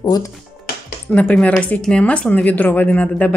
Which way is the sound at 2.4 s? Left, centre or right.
Left.